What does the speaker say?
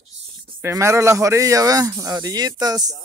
Primero las orillas, ¿ves? Las orillitas.